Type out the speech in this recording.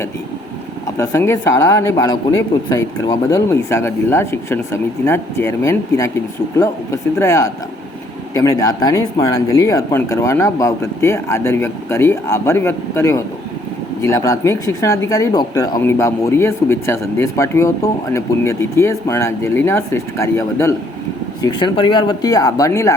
હતી. આ પ્રસંગે શાળા અને બાળકોને પ્રોત્સાહિત કરવા બદલ મહીસાગર જિલ્લા શિક્ષણ સમિતિના ચેરમેન પિનાકિન શુક્લ ઉપસ્થિત રહ્યા હતા. તેમણે દાતાને સ્મરણાંજલિ અર્પણ કરવાના ભાવ પ્રત્યે આદર વ્યક્ત કરી આભાર વ્યક્ત કર્યો હતો. જિલ્લા પ્રાથમિક શિક્ષણાધિકારી ડોક્ટર અવનીબા મોરીએ શુભેચ્છા સંદેશ પાઠવ્યો હતો અને પુણ્યતિથિએ સ્મરણાંજલિના શ્રેષ્ઠ કાર્ય બદલ શિક્ષણ પરિવાર વતી આભારની.